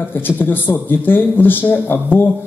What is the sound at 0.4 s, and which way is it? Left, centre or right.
A man's voice, left.